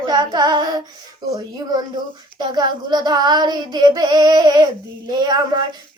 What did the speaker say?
টাকা। ওই বন্ধু টাকাগুলো ধার দেবে, দিলে আমার।